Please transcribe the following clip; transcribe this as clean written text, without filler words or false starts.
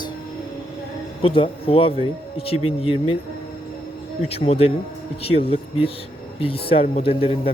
Bu da Huawei 2023 modelin 2 yıllık bir bilgisayar modellerinden.